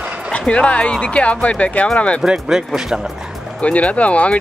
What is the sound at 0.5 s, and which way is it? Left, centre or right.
Speech, left.